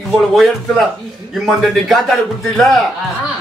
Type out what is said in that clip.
இவ்வளவு உயரத்துல இம்மந்தண்டி காத்தாடி கொடுத்தீல.